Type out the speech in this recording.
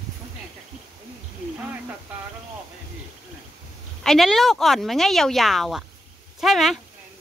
มันแตกจากที่ไอ้นี่ที ใช่ตัดตาก็งอกไปพี่ ไอ้นั้นลูกอ่อนมันไงยาวๆอ่ะ ใช่ไหม